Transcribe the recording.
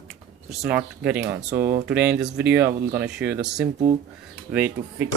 So it's not getting on. So today in this video I will gonna show you the simple way to fix.